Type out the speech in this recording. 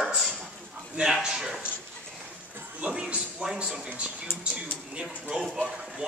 That shirt. Let me explain something to you two Nick Roebuck.